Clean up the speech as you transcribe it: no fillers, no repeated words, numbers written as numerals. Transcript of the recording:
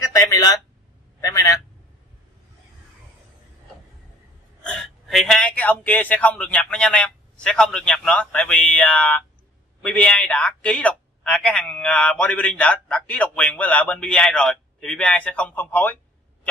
Cái tem này lên, tem này nè, thì hai cái ông kia sẽ không được nhập nữa nha anh em, sẽ không được nhập nữa, tại vì BBI đã ký độc cái hàng bodybuilding đã ký độc quyền với lại bên BBI rồi, thì BBI sẽ không phân phối.